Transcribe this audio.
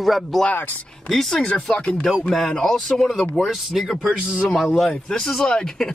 Red Blacks. These things are fucking dope, man. Also one of the worst sneaker purchases of my life. This is like,